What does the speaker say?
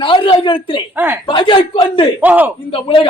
நாராயணத்திலே பகை கொண்டு இந்த உலக.